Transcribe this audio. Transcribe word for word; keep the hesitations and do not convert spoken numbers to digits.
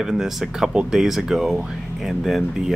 In this a couple days ago, and then the